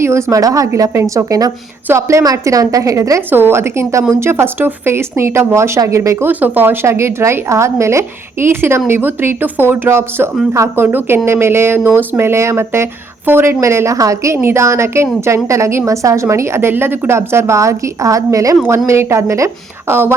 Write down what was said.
Use ಮಾಡೋ ಹಾಗಿಲ್ಲ friends, ಓಕೆನಾ? ಸೊ ಅಪ್ಲೈ ಮಾಡ್ತೀರಾ ಅಂತ ಹೇಳಿದ್ರೆ, ಸೊ ಅದಕ್ಕಿಂತ ಮುಂಚೆ ಫಸ್ಟು ಫೇಸ್ ನೀಟಾಗಿ ವಾಶ್ ಆಗಿರಬೇಕು. ಸೊ ವಾಶ್ ಆಗಿ ಡ್ರೈ ಆದಮೇಲೆ ಈ ಸಿರಮ್ ನೀವು 3 to 4 drops ಹಾಕ್ಕೊಂಡು ಕೆನ್ನೆ ಮೇಲೆ, ನೋಸ್ ಮೇಲೆ ಮತ್ತು ಫೋರ್ಹೆಡ್ ಮೇಲೆಲ್ಲ ಹಾಕಿ ನಿಧಾನಕ್ಕೆ ಜೆಂಟಲಾಗಿ ಮಸಾಜ್ ಮಾಡಿ. ಅದೆಲ್ಲದೂ ಕೂಡ ಅಬ್ಸಾರ್ಬ್ ಆಗಿ ಆದಮೇಲೆ, 1 ಮಿನಿಟ್ ಆದಮೇಲೆ.